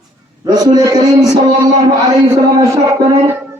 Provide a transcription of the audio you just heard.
রসুল করিম সাল্লাল্লাহু আলাইহি ওয়াসাল্লাম ইরশাদ করেন।